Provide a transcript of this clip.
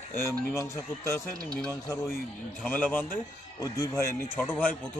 মীমাংসা করতে আসে, মীমাংসার ওই ঝামেলা বাঁধে ওই দুই ভাই, ছোট ভাই প্রথম।